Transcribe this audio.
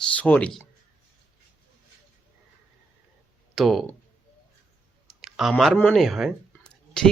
Sorry. তো আমার মনে হয়।